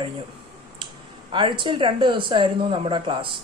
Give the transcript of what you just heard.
കഴിഞ്ഞു. ആഴ്ചയിൽ 2 ദിവസമായിരുന്നു നമ്മുടെ ക്ലാസ്.